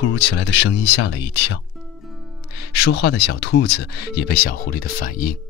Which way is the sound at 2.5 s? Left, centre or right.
Left.